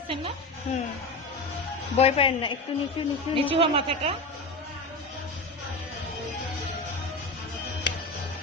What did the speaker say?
না? হুম, ভয় পাবেন না, একটু নিচু নিচু। নিচু হওয়া মাথাটা।